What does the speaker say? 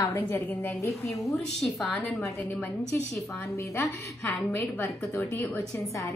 రావడం జరిగిందండి. Pure chiffon అనమాట అండి. మంచి షిఫాన్ మీద హ్యాండ్ మేడ్ వర్క్ తోటి వచ్చిన శారీ.